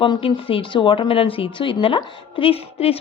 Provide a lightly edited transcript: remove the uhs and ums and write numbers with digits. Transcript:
Pumpkin seeds, watermelon seeds, ಇದನ್ನೆಲ್ಲ 3 3.